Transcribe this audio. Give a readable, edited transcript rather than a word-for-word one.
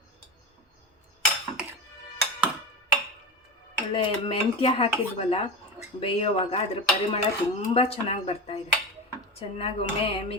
ಒಳ್ಳೆ ಮೆಂತ್ಯ ಹಾಕಿದ್ವಲ್ಲ ಬೇಯೋವಾಗ, ಅದರ ಪರಿಮಳ ತುಂಬ ಚೆನ್ನಾಗಿ ಬರ್ತಾಯಿದೆ. ಚೆನ್ನಾಗಿ ಒಮ್ಮೆ.